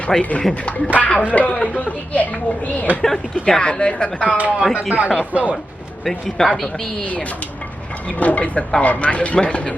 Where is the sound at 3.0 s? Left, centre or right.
Centre.